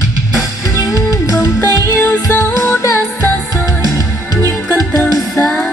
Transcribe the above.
Những vòng tay yêu dấu đã xa rồi, những con tàu xa.